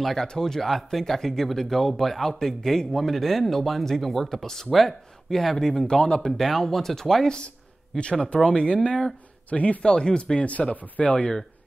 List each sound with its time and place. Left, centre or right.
0.0 s speech: centre
5.9 s speech: left
6.3 s speech: centre
7.2 s speech: left
9.5 s speech: left
9.8 s speech: left